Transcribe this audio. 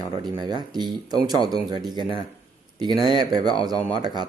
တော့ဒီမှာဗျာဒီ363ဆိုဒီဂဏန်းရဲ့ဘယ်ဘက်အောက်စောင်းမှာတခါ။